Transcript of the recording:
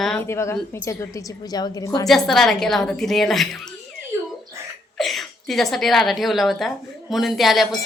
इथे बघा, मी चतुर्थीची पूजा वगैरे खूप जास्त राडा केला होता तिने येणार, तिच्यासाठी राडा ठेवला होता म्हणून ते आल्यापासून.